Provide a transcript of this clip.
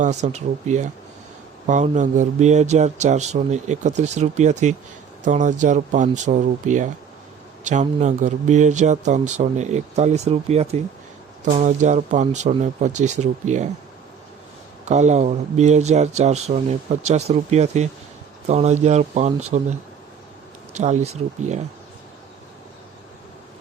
65 રૂપિયા. ભાવનગર 2431 રૂપિયાથી 3500 રૂપિયા. જામનગર 2341 રૂપિયાથી 3525 રૂપિયા. કાલાવડ 2450 રૂપિયાથી 3540 રૂપિયા.